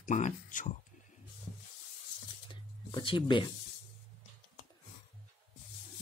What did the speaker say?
5, 6. પછી 2.